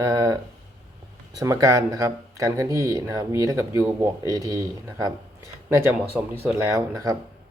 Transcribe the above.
สมการนะครับการเคลื่อนที่นะครับ v เท่ากับ u บวก at นะครับ น่าจะเหมาะสมที่สุดแล้วนะครับ